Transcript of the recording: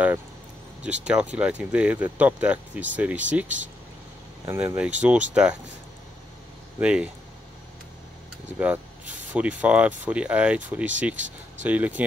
Just calculating there, the top duct is 36, and then the exhaust duct there is about 45, 48, 46. So you're looking